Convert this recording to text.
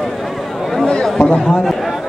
16.